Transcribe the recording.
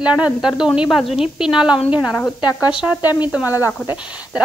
नंतर दोन्ही बाजूनी पिना लावून घेणार आहोत. त्या कशा त्या मी तुम्हाला दाखवते. तर.